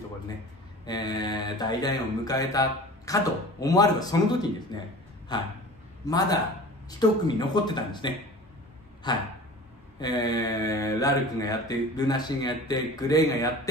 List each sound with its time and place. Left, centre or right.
0.8 s speech: centre